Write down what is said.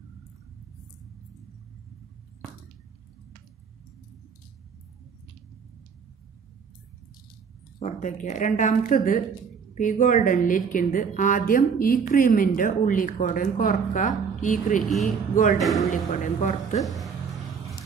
പുറത്തേക്ക്. രണ്ടാമത്തത് ഈ ഗോൾഡനിലിരിക്കുന്നത് ആദ്യം ഈ ക്രീമിന്റെ ഉള്ളിക്കോടയും കോർക്കുക, ഈ ഗോൾഡൻ ഉള്ളിക്കോടയും കോർത്ത്.